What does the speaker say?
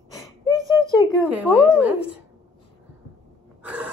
You're such a good boy. Okay, wait, lift.